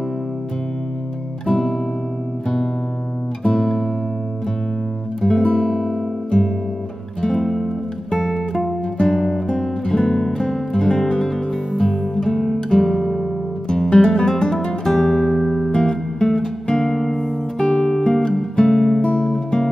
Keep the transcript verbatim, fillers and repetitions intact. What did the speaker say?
(no speech)